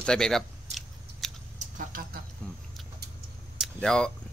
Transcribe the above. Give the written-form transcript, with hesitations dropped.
ใส่เบ็ดครับ ครับ ครับ ครับ เดี๋ยว